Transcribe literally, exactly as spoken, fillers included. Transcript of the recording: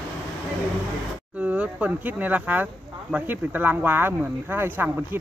คือเปิ้นคิดในราคาบ่คิดเป็นตารางวาเหมือนค่าให้ช่างเปิ้นคิด